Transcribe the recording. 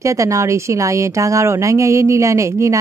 ပြဿနာတွေရှိလာရင်ဒါကတော့နိုင်ငံရေးနည်းလမ်းနဲ့ညှိနှို